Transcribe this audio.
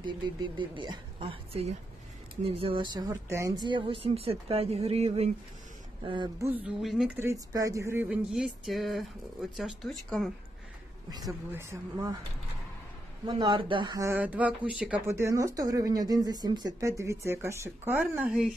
Бі-бі-бі-бі-бі. А, це я не взяла ще гортензія 85 гривень. Бузульник 35 гривень. Є оця штучка. Ой, забулася. Монарда. Два кущика по 90 гривень, один за 75. Дивіться, яка шикарна.